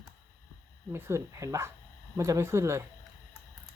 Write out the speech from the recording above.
ไม่ขึ้นเห็นปะมันจะไม่ขึ้นเลย